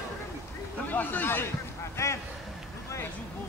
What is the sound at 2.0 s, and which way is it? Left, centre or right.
Speech, left.